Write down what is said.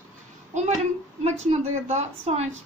Umarım makinede ya da sonraki